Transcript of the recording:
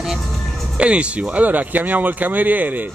Benissimo, allora chiamiamo il cameriere.